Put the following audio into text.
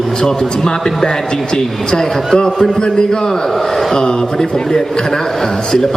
ชอบจริง มาเป็น band จริง ๆ ใช่ครับก็เพื่อนๆนี่ก็พอดีผมเรียนคณะศิลป